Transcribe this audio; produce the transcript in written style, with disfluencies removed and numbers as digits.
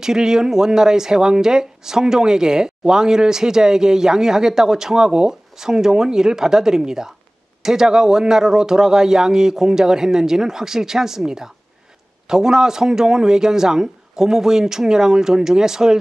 뒤를 이은 원나라의 새 황제 성종에게 왕위를 세자에게 양위하겠다고 청하고 성종은 이를 받아들입니다. 세자가 원나라로 돌아가 양위 공작을 했는지는 확실치 않습니다. 더구나 성종은 외견상 고모부인 충렬왕을 존중해 서열.